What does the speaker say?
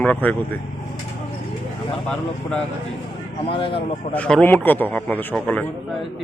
আমরা ক্ষয়ক্ষতি? আমার 12 লক্ষ টাকা ক্ষতি। আমার 11 লক্ষ টাকা। সর্বমোট কত আপনাদের সকলের? প্রায়।